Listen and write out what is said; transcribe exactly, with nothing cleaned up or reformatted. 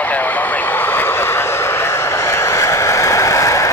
Hotel, runway six left,